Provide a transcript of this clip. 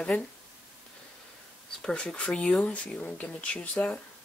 It's perfect for you if you're going to choose that.